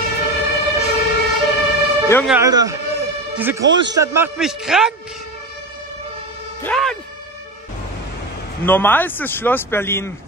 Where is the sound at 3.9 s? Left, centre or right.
Centre.